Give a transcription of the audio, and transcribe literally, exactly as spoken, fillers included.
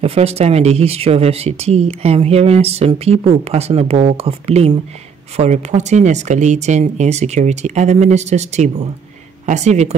The first time in the history of F C T, I am hearing some people passing a bulk of blame for reporting escalating insecurity at the minister's table, as if it